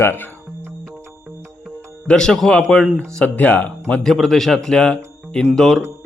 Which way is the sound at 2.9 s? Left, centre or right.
Left.